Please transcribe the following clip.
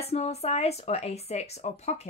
Personal sized or A6 or pocket.